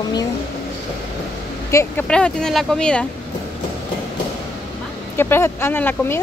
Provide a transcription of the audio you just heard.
Comida. ¿Qué precio tiene la comida? ¿Qué precio anda en la comida?